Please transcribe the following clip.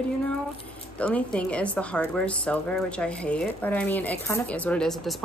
You know? The only thing is the hardware is silver, which I hate, but I mean, it kind of is what it is at this point.